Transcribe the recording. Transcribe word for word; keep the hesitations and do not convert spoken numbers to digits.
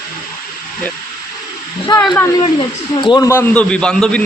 সর, বান্ধবী বাড়ি যাচ্ছি। কোন বান্ধবী? বান্ধবীর।